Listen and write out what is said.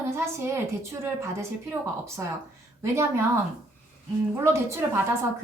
사실 대출을 받으실 필요가 없어요. 왜냐면 물론 대출을 받아서.